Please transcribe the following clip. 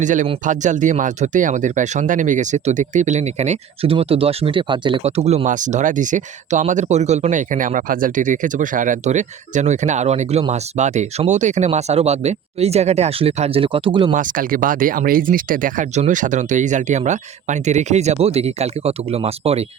জাল এবং ফাঁদ জাল দিয়ে মাছ ধরতেই আমাদের প্রায় সন্ধ্যা নেমে গেছে। তো দেখতেই পেলেন এখানে শুধুমাত্র 10 মিনিটে ফাঁদ জালে কতগুলো মাছ ধরা দিছে। তো আমাদের পরিকল্পনা এখানে আমরা ফাঁদ জালটি রেখে যাবো সারা রাত ধরে, যেন এখানে আরও অনেকগুলো মাছ বাঁধে। সম্ভবত এখানে মাছ আরও বাঁধবে। তো এই জায়গাটা আসলে ফাঁদ জালে কতগুলো মাছ কালকে বাঁধে আমরা এই জিনিসটা দেখার জন্য সাধারণত এই জালটি আমরা পানিতে রেখেই যাব, দেখি কালকে কতগুলো মাছ পড়ে।